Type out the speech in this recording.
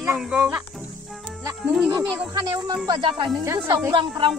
नंगौ। ला नोंनि बे मैगं खानायाव मा होनबा जाथारा, नोंनि गोसोआव उरां फारां।